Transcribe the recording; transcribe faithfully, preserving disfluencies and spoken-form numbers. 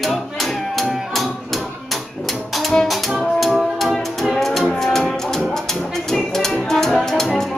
Old man on the mountain. He talks to the birds very lonesome and sings to the sun.